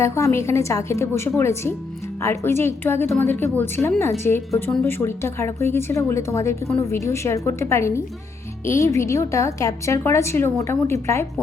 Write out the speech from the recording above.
দেখো আমি এখানে চা খেতে বসে পড়েছি। আর ওই যে একটু আগে তোমাদেরকে বলছিলাম না যে প্রচণ্ড শরীরটা খারাপ হয়ে গেছিলো বলে তোমাদেরকে কোনো ভিডিও শেয়ার করতে পারিনি। এই ভিডিওটা ক্যাপচার করা ছিল মোটামুটি প্রায়